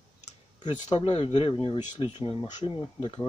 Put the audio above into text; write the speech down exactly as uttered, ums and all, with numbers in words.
Представляю древнюю вычислительную машину.